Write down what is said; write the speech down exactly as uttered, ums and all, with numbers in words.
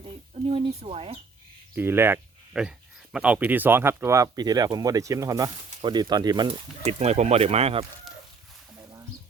นี่วันนี้สวย ปีแรก เอ้ย มันออกปีที่สองครับแต่ว่าปีที่แล้วผมบ่ได้ชิมนะครับเนาะพอดีตอนที่มันติดหน่วยผมบ่ได้มาครับ อะไรบ้าง